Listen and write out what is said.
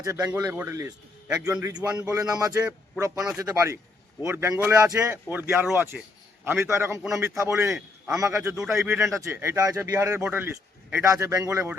আছে বেঙ্গলের voter list. একজন রিজওয়ান বলে নাম আছে, পুরো পানাচেতে বাড়ি, ওর বেঙ্গলে আছে, ওর বিহারও আছে। আমি তো এরকম কোনো মিথ্যা বলিনি। আমার কাছে দুটো এভিডেন্ট আছে, এটা আছে বিহারের ভোটার লিস্ট, এটা আছে বেঙ্গলের ভোটার।